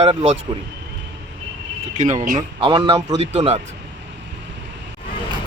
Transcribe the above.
Lodge করি। তো কী নাম আপনার? আমার নাম প্রদীপ্ত নাথ।